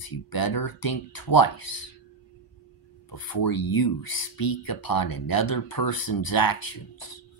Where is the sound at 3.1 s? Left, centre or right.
Left.